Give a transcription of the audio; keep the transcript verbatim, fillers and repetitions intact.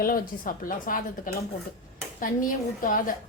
எல்லாம் வச்சு சாப்பிட்லாம். சாதத்துக்கெல்லாம் போட்டு தண்ணியே ஊற்றாத.